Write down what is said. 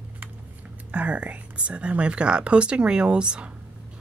All right, so then we've got posting reels.